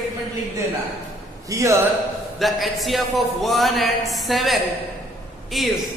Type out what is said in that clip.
Statement लिख देना। Here the HCF of 1 and 7 is।